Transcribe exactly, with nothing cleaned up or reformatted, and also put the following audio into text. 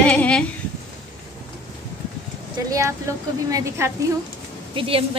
हैं। चलिए आप लोग को भी मैं दिखाती हूँ वीडियो में।